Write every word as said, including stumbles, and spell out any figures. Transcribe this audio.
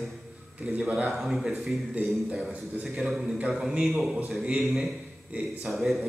Que le llevará a mi perfil de Instagram. Si usted se quiere comunicar conmigo o seguirme, eh, saber.